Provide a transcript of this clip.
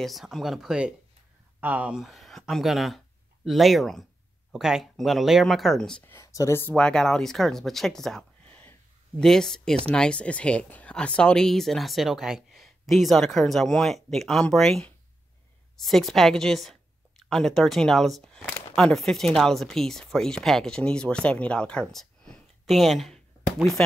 I'm going to put, I'm going to layer them. Okay. I'm going to layer my curtains. So this is why I got all these curtains. But check this out. This is nice as heck. I saw these and I said, okay, these are the curtains I want. The ombre, 6 packages, under $13, under $15 a piece for each package. And these were $70 curtains. Then we found